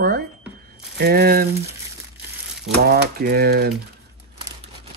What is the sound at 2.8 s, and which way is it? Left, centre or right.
Speech, right.